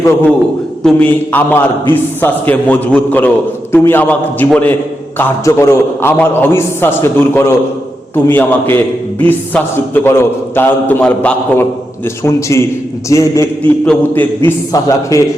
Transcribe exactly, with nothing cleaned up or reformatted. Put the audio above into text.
প্রভু, তুমি আমার বিশ্বাসকে মজবুত করো, তুমি আমার জীবনে কার্য করো, আমার অবিশ্বাসকে দূর করো, তুমি আমাকে বিশ্বাসযুক্ত করো। কারণ তোমার বাক্য শুনছি, যে ব্যক্তি প্রভুতে বিশ্বাস রাখে।